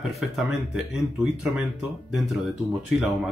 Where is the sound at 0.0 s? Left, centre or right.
Centre.